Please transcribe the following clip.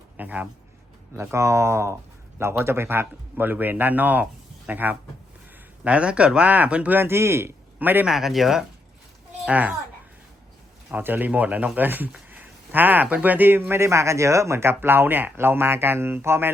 นะครับ แล้วก็ เราก็จะไปพักบริเวณด้านนอกนะครับ แล้วถ้าเกิดว่าเพื่อนๆที่ไม่ได้มากันเยอะ อ๋อเจอรีโมทแล้วน้องเกิล ถ้าเพื่อนๆที่ไม่ได้มากันเยอะเหมือนกับเราเนี่ย เรามากันพ่อแม่